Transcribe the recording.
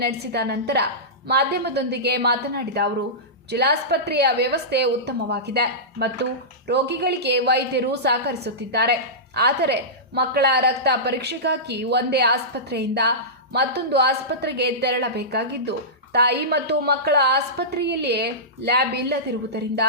ನಡೆಸಿದ ನಂತರ ಮಾಧ್ಯಮದೊಂದಿಗೆ ಮಾತನಾಡಿದ ಅವರು, ಜಿಲ್ಲಾಸ್ಪತ್ರೆಯ ವ್ಯವಸ್ಥೆ ಉತ್ತಮವಾಗಿದೆ ಮತ್ತು ರೋಗಿಗಳಿಗೆ ವೈದ್ಯರು ಸಹಕರಿಸುತ್ತಿದ್ದಾರೆ. ಆದರೆ ಮಕ್ಕಳ ರಕ್ತ ಪರೀಕ್ಷೆಗಾಗಿ ಒಂದೇ ಆಸ್ಪತ್ರೆಯಿಂದ ಮತ್ತೊಂದು ಆಸ್ಪತ್ರೆಗೆ ತೆರಳಬೇಕಾಗಿದ್ದು, ತಾಯಿ ಮತ್ತು ಮಕ್ಕಳ ಆಸ್ಪತ್ರೆಯಲ್ಲಿಯೇ ಲ್ಯಾಬ್ ಇಲ್ಲದಿರುವುದರಿಂದ.